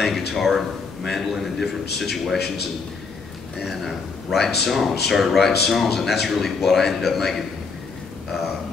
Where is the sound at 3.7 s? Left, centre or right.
Centre.